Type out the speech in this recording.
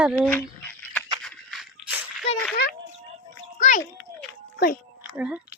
রে। কই দেখা, কই কই।